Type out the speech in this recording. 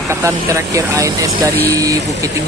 Keberangkatan terakhir ANS dari Bukittinggi.